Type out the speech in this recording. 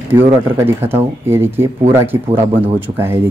Pure water का दिखाता हूँ, ये देखिए पूरा की पूरा बंद हो चुका है।